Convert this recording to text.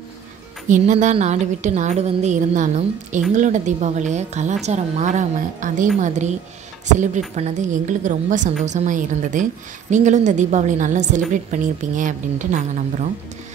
என்னதான் நாடு விட்டு நாடு வந்து இருந்தாலும் எங்களோட தீபாவளியை கலாச்சாரம் மாறாமல் அதே மாதிரி செலிப்ரேட் பண்ணது எங்களுக்கு ரொம்ப சந்தோஷமாக இருந்தது. நீங்களும் இந்த தீபாவளி நல்லா செலிப்ரேட் பண்ணியிருப்பீங்க அப்படின்ட்டு நாங்கள் நம்புகிறோம்.